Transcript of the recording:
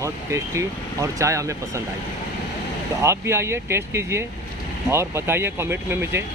बहुत टेस्टी और चाय हमें पसंद आई। तो आप भी आइए, टेस्ट कीजिए और बताइए कमेंट में मुझे।